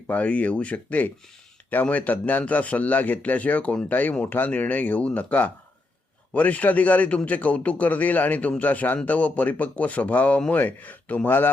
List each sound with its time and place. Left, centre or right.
0.1 s a man's voice: left